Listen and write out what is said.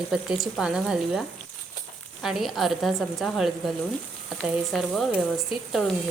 पत्त्याची पानं घालूया आणि अर्धा चमचा हळद घालून आता हे सर्व व्यवस्थित तळून घेऊ.